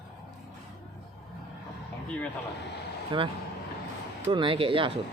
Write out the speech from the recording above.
ของพี่ไม่เท่าไหร่ ใช่ไหม รุ่นไหนแกะยากสุด?